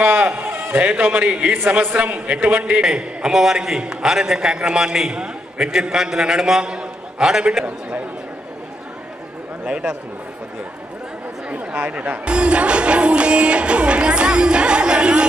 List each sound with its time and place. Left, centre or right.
0.0 s a man's voice: right
0.4 s a sound: right
0.7 s a man's voice: right
3.0 s a man's voice: centre
9.7 s speech: centre
11.5 s speech: right